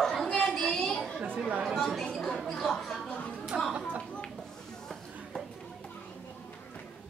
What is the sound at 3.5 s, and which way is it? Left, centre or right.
Speech, right.